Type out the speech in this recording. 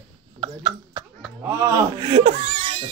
The red one? Ah.